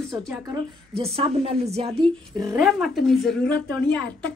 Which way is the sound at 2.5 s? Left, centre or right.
Centre.